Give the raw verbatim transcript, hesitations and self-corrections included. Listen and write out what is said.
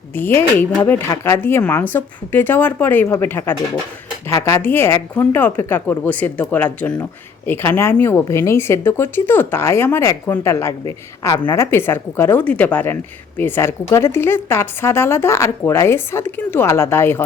দিয়ে এইভাবে ঢাকা দিয়ে মাংস ফুটে যাওয়ার পরে এইভাবে ঢাকা দেবো। ঢাকা দিয়ে এক ঘন্টা অপেক্ষা করব সেদ্ধ করার জন্য। এখানে আমি ওভেনেই সেদ্ধ করছি তো, তাই আমার এক ঘন্টা লাগবে। আপনারা প্রেসার কুকারেও দিতে পারেন। প্রেসার কুকারে দিলে তার স্বাদ আলাদা আর কড়াইয়ের স্বাদ কিন্তু আলাদাই হয়।